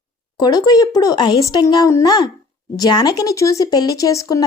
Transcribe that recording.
కొడుకు ఇప్పుడు అయిష్టంగా ఉన్నా జానకిని చూసి పెళ్లి చేసుకున్న.